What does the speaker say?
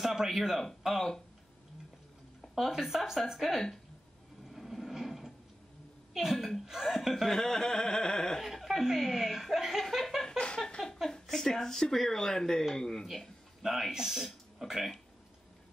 Stop right here, though. Oh. Well, if it stops, that's good. Yay. Perfect. Stick superhero landing. Yeah. Nice. Okay.